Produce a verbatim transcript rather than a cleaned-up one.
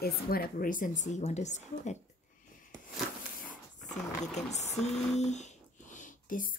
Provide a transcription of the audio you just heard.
It's one of the reasons he want to sell it. So you can see this.